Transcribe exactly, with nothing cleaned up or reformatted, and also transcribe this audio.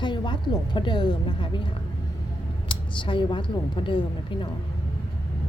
ชัยวัดหลวงพ่อเดิมนะคะพี่ค่ะ ชัยวัดหลวงพ่อเดิมนะพี่เนาะ